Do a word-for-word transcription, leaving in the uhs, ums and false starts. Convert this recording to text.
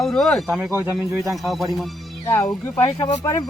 રોજ. તમે કોઈ જમીન જોઈ ત્યાં ખબર પડી મને. આ ઉગ્યું પછી ખબર પડે.